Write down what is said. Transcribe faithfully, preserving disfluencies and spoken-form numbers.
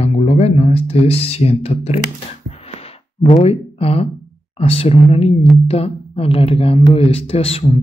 Ángulo B, ¿no? Este es ciento treinta. Voy a hacer una liñita alargando este asunto.